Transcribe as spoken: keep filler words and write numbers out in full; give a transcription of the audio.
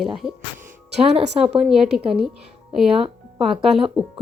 आहे. छान असा आपण या ठिकाणी या पाकाला उकळ.